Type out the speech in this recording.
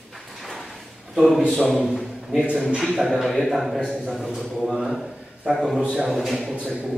Ktorú by som nechcem čítať, ale je tam presne zaprotokolovaná v takom rozsiahlom odseku.